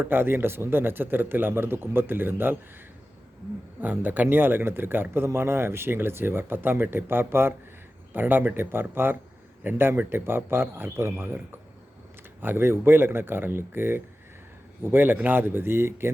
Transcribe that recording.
பூரட்டாதி என்ற சொந்த நட்சத்திரத்தில் அமர்ந்து கும்பத்தில் இருந்தால் அந்த கன்னியா லக்னத்திற்கு அற்புதமான விஷயங்களை செய்வார். 10ஆம் வீட்டை பார்ப்பார், 12ஆம் வீட்டை பார்ப்பார், 2ஆம் வீட்டை பார்ப்பார், அற்புதமாக இருக்கும். ஆகவே உபய லக்னக்காரர்களுக்கு உபய லக்னாதிபதி.